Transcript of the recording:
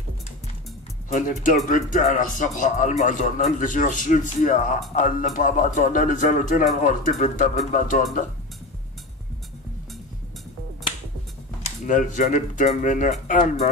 Ħa nibdew bid-dehra s-sabħa għal-Madonna, għandi xi 20 siegħa għal-liba Madonna niżel u tina l-qorti bidda bil-Madonna. Nerġa' nibda minn għal.